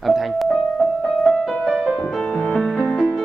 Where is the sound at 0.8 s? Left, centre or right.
Centre.